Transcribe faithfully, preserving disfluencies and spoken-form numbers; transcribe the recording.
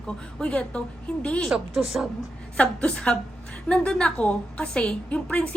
Ko, uy, ganito. Hindi. Sub to sub. Sub to sub. Nandun ako kasi yung prinsipyo.